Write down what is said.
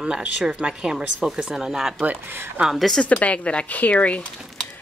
I'm not sure if my camera's focusing or not, but this is the bag that I carry.